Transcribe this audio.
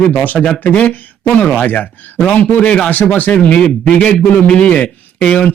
10,000 থেকে 15,000। রংপুরের আশেপাশের ব্রিগেডগুলো মিলিয়ে এই অঞ্চল।